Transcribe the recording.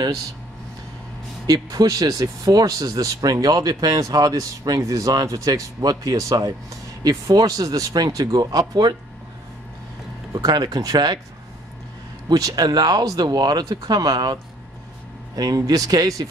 It pushes, it forces the spring. It all depends how this spring is designed to take what PSI. It forces the spring to go upward, or kind of contract, which allows the water to come out. And in this case, if